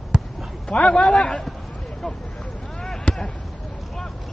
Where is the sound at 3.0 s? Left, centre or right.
Left.